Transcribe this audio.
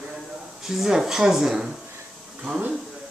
She's your cousin. Carmen?